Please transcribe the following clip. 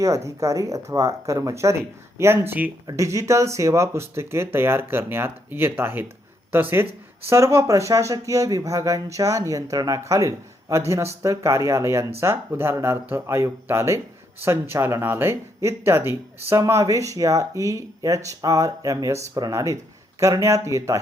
अधिकारी अथवा कर्मचारी यांची डिजिटल सेवा पुस्तके तयार करण्यात येत आहेत. तसेच सर्व प्रशासकीय विभागांच्या नियंत्रणाखालील अधीनस्थ कार्यालयांचा, उदाहरणार्थ आयुक्तालय, संचालनालय इत्यादी, समावेश या EHRMS प्रणालीत करण्यात येत आहे.